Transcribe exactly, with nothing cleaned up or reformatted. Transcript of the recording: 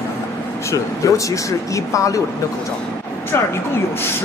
的，是，尤其是一八六零的口罩。这儿一共有十。